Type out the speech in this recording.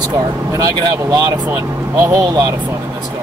car, and I could have a lot of fun, a whole lot of fun in this car.